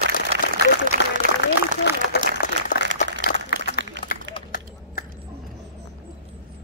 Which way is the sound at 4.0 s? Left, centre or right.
Right.